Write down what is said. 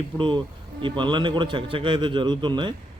ఇప్పుడు ఈ పనులన్నీ కూడా చకచక అయితే జరుగుతున్నాయి.